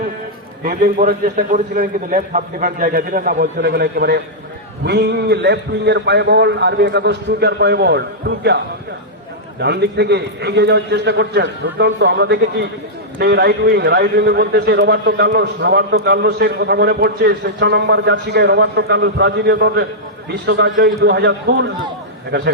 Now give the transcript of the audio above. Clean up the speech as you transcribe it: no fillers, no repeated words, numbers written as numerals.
Dribbling করার চেষ্টা করেছিলেন, কিন্তু left half defence জায়গা দিলেন না, বল চলে গেল একেবারে wing, left wing এর পায়ে বল, আর্মি একাদশ টুকার পায়ে বল। টুকা ডান দিক থেকে এগিয়ে যাওয়ার চেষ্টা করছেন, দুর্দান্ত। আমরা দেখেছি সেই রাইট উইং এর মধ্যে সেই রবার্তো কার্লোসের কথা মনে পড়ছে। সেই 6 নম্বর জার্সি গায়ে রবার্তো কার্লোস, ব্রাজিলীয় দলের বিশ্বকাপ জয়ী 2002।